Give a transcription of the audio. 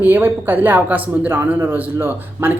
ఏ వైపు కదిలే అవకాశం ఉంది రానున్న రోజుల్లో మనకి.